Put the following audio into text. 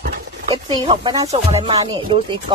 FC ของป้านาส่งอะไรมาเนี่ยดูสิ